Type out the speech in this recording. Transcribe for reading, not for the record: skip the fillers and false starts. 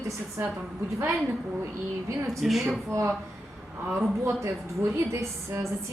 Це там будівельнику, і він оцінив роботи в дворі десь за ці.